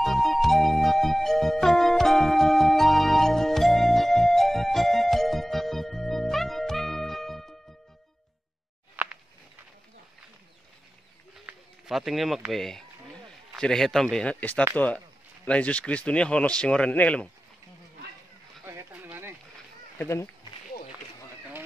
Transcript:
Fatin ne'e mak be sira hetan be estátua Na'i Jesus Kristu nian ho Nossa Senhora ne'e kala, maun. Hetan ne'e?